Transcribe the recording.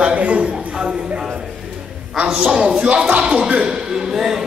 No. And some of you, after today, Amen.